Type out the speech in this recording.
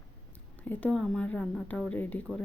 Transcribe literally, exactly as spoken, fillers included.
এই তো আমার রান্নাটাও রেডি করে।